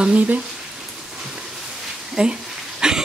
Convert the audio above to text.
Me, babe? Eh?